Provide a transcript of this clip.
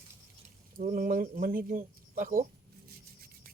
Pero nang manhid yung pako.